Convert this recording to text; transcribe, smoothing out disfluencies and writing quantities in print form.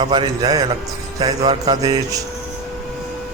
બાબારી, જય અલખ, જય દ્વારકાધીશ.